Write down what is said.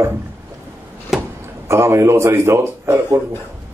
הרב, אני לא רוצה להזדהות. יאללה, כל.